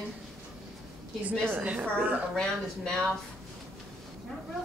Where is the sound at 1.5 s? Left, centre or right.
Centre.